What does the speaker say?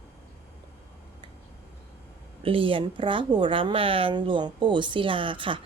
เหรียญพระหุรมานหลวงปู่ศิลาค่ะ